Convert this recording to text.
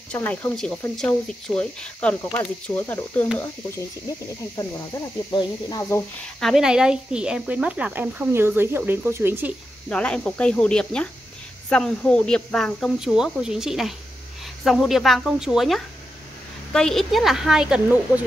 Trong này không chỉ có phân trâu, dịch chuối, còn có cả dịch chuối và đỗ tương nữa. Thì cô chú anh chị biết những cái thành phần của nó rất là tuyệt vời như thế nào rồi. À, bên này đây thì em quên mất là em không nhớ giới thiệu đến cô chú anh chị. Đó là em có cây hồ điệp nhá. Dòng hồ điệp vàng công chúa cô chú anh chị này. Dòng hồ điệp vàng công chúa nhá. Cây ít nhất là 2 cần nụ cô chú.